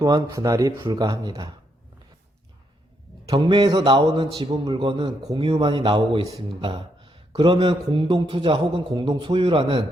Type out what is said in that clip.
또한 분할이 불가합니다. 경매에서 나오는 지분 물건은 공유만이 나오고 있습니다. 그러면 공동투자 혹은 공동소유라는